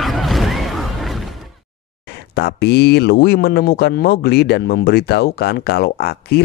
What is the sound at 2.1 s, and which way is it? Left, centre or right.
Speech, left.